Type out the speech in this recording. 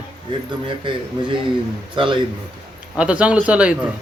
एकदम एक म्हणजे चाला येत नव्हतं. आता चांगलं चाला येतं.